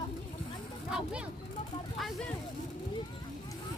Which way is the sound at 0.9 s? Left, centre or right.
Centre.